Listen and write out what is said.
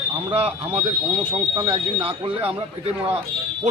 আমরা আমাদের কর্মসংস্থান একদিন না করলে আমরা পেটে মরা।